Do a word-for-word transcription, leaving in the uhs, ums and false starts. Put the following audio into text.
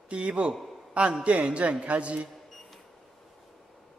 第一步，按电源键开机。